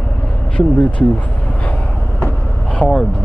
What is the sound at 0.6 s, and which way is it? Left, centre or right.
Speech, centre.